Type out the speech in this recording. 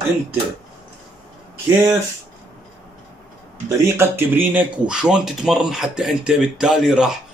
انت كيف طريقة تمرينك وشون تتمرن حتى انت بالتالي راح.